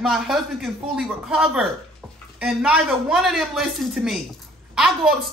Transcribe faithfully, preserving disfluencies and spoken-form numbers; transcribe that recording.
My husband can fully recover. And neither one of them listen to me. I go upstairs.